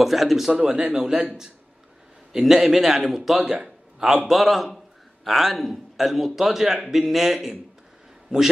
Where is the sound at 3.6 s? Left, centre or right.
Centre.